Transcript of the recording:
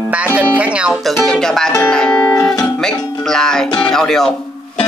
Ba kênh khác nhau tượng trưng cho ba kênh này: mic, line, audio.